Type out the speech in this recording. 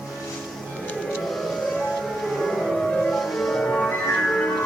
(no speech)